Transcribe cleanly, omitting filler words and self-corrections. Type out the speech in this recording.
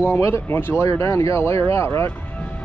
Along with it, once you lay her down, you gotta lay her out, right?